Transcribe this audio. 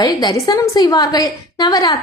தரிசனம் செய்வார்கள். நவராத்திரி.